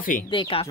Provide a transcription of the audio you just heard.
De café.